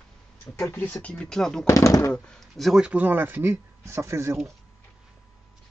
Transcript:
Calculer cette limite-là, donc en fait, 0 exposant à l'infini, ça fait 0.